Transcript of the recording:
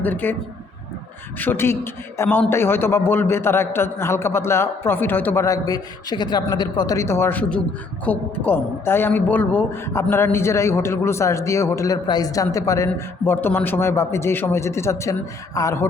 আপনাদেরকে সঠিক অ্যামাউন্টটাই হয়তো বা বলবে, তারা একটা হালকা পাতলা প্রফিট হয়তো বা রাখবে। সেক্ষেত্রে আপনাদের প্রতারিত হওয়ার সুযোগ খুব কম। তাই আমি বলবো, আপনারা নিজেরাই হোটেলগুলো সার্চ দিয়ে হোটেলের প্রাইস জানতে পারেন বর্তমান সময়ে বা আপনি যেই সময়ে যেতে চাচ্ছেন। আর।